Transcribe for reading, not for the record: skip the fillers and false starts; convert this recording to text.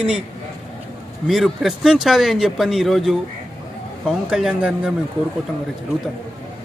మీరు ప్రశ్నించాలి అని చెప్పని ఈరోజు పవన్ కళ్యాణ్ గారిని మేము కోరుకోవటం కూడా జరుగుతుంది.